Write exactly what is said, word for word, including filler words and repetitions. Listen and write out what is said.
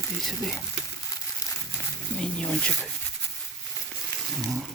Іди сюди. Міньйончик. О.